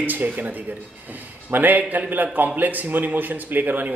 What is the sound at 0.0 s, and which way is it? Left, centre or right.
Speech, right.